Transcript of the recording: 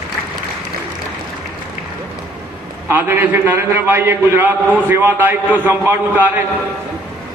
આદરણીય શ્રી નરેન્દ્રભાઈએ ગુજરાતનું સેવા દાયિત્વ સંભાળ્યું ત્યારે.